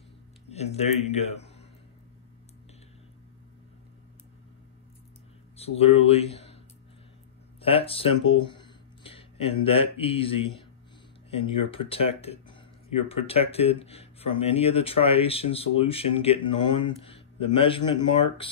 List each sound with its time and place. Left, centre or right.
0.5 s speech: left
5.6 s speech: centre
7.6 s speech: centre